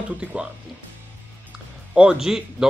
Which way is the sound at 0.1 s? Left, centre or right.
Right.